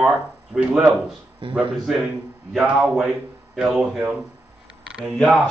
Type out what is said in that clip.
Three levels representing Yahweh, Elohim, and Yahshua.